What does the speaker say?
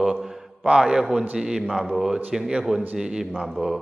百亿分之一嘛无，千亿分之一嘛无。